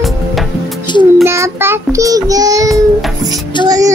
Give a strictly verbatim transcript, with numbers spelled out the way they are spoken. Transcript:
সোনা পাখি গো।